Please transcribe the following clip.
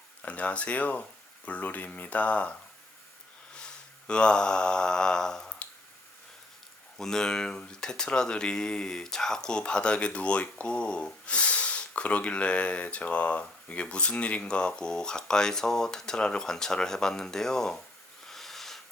안녕하세요, 물놀이입니다. 으아, 오늘 우리 테트라들이 자꾸 바닥에 누워있고 그러길래 제가 이게 무슨 일인가 하고 가까이서 테트라를 관찰을 해봤는데요.